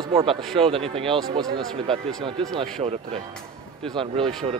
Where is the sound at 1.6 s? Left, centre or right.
Centre.